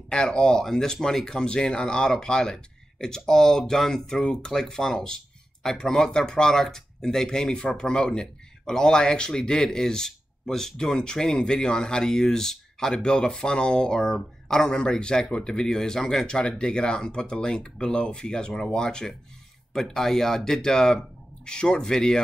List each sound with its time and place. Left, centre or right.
0.1 s speech: left
4.2 s speech: left
19.7 s speech: centre